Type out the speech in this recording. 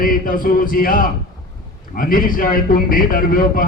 तसोसिया अनिर्जय Kumbhe द्रव्योपहार.